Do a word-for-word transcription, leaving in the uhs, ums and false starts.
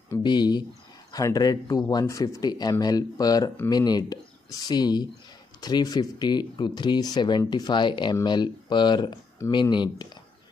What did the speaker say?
B hundred to one fifty ml per minute, C three fifty to three seventy five ml per minute.